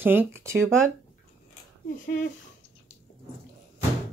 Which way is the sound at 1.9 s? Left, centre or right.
Left.